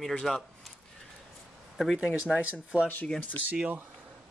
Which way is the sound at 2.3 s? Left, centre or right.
Right.